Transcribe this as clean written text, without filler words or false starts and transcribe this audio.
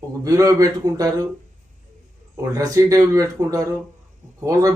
ఒక బీరో పెట్టుకుంటారు, ఒక డ్రెస్సింగ్ టేబుల్ పెట్టుకుంటారు, కూలర్.